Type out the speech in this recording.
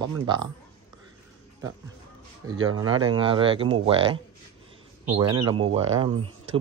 Bấm mình bỏ. Đó. Bây giờ nó đang ra cái mùa quẻ. Mùa quẻ này là mùa quẻ thứ.